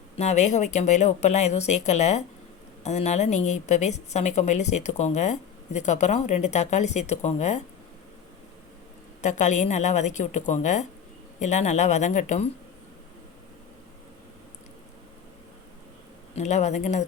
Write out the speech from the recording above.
நான் வேக வைக்கும் போதில் உப்பெல்லாம் எதுவும் சேர்க்கலை, அதனால் நீங்கள் இப்போவே சமைக்கும் போதில் சேர்த்துக்கோங்க. இதுக்கப்புறம் 2 தக்காளி சேர்த்துக்கோங்க. தக்காளியும் நல்லா வதக்கி விட்டுக்கோங்க. எல்லாம் நல்லா வதங்கட்டும். நல்லா வதங்கினதுக்கு.